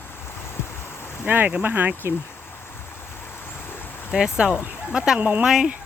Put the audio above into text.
ได้ก็มาหากิน แต่เช้ามาตั้งหมองไม้